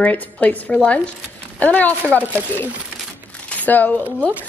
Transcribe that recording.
Place for lunch. And then I also got a cookie. So look